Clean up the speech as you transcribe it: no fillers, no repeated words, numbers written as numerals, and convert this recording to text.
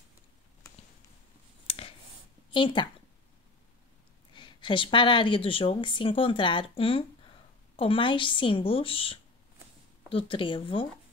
Então, raspar a área do jogo e se encontrar um ou mais símbolos do trevo.